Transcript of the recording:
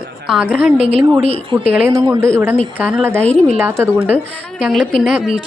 ആഗ്രഹം ഉണ്ടെങ്കിലും കൂടി കുട്ടികളെയൊന്നും കൊണ്ട് ഇവിടെ നിൽക്കാനുള്ള ധൈര്യമില്ലാത്തത് കൊണ്ട് ഞങ്ങൾ പിന്നെ വീട്ടിൽ.